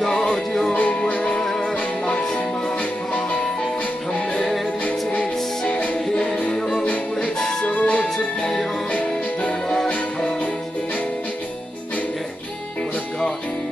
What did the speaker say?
Lord, your word lights my path. I meditate in your word so to be on the right path. Yeah, Word of God.